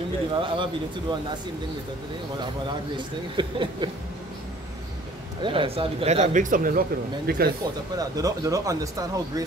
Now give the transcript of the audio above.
I have a video to do on that same thing later today about that grace thing. Yeah, so because that's a big stumbling block, you know. because Men get caught up with that. They don't understand how grace